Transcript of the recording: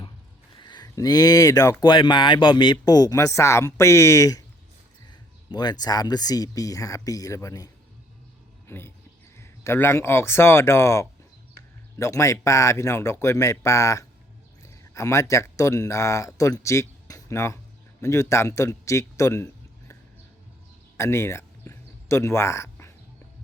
นี่ดอกกล้วยไม้บ่าวหมีปลูกมา 3 ปี บ่แม่น 3 หรือ 4 ปี 5 ปีแล้วบ่นี่ นี่กำลังออกช่อดอก ดอกไม้ป่าพี่น้อง ดอกกล้วยไม้ป่า เอามาจากต้นจิกเนาะ มันอยู่ตามต้นจิก ต้นอันนี้น่ะ ต้นหว้า